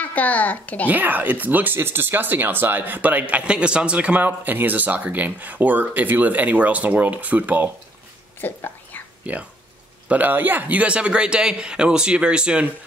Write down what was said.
Soccer today. Yeah, it's disgusting outside, but I think the sun's going to come out, and he has a soccer game. Or if you live anywhere else in the world, football. Football, yeah. Yeah. But yeah, you guys have a great day, and we'll see you very soon.